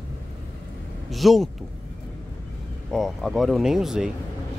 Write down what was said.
Junto. Ó, agora eu nem usei.